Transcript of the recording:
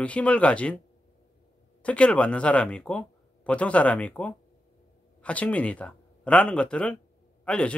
힘을 가진 특혜를 받는 사람이 있고 보통 사람이 있고 하층민이다 라는 것들을 알려주죠.